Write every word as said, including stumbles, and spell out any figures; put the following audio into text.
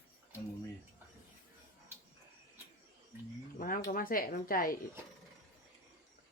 มันบ่มี มาห้ามก็มาแสะน้ำใจอีก